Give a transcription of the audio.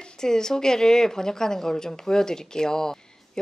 소개를 번역하는 거를 좀 보여드릴게요.